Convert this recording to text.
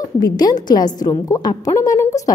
ବିଦ୍ୟାନ୍ତ କ୍ଲାସରୁମ୍କୁ ଆପଣମାନଙ୍କୁ।